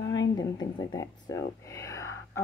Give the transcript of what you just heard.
And things like that. So.